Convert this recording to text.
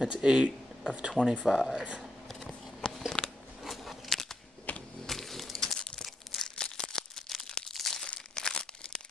It's 8 of 25.